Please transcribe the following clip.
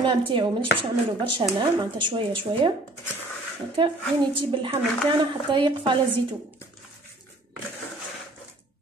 الماء نتاعو مانيش باش نعمل له برشا ماء، معناتها شوية شوية هكا لين يطيب اللحم نتاعنا حتى يقف على الزيتون.